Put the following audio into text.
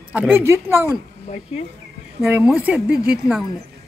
अभी जीतना उन्हें, मेरे मुंह से अभी जीतना उन्हें।